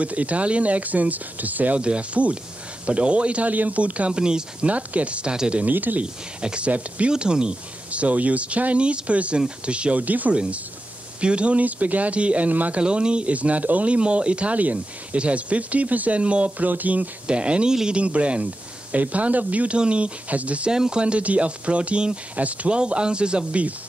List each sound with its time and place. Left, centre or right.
0.0 s speech: right
1.8 s speech: right
4.2 s speech: centre
5.6 s speech: right
6.4 s speech: centre
10.3 s speech: right
12.8 s speech: centre
17.3 s speech: right
20.7 s speech: centre